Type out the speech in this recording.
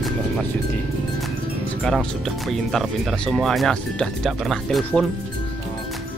Mas Yudi. Sekarang sudah pintar-pintar semuanya, sudah tidak pernah telepon.